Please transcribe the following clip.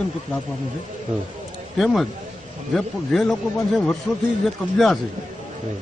પત્ર આપવાનું છે. તેમજ જે લોકો પાસે વર્ષોથી જે કબજા છે.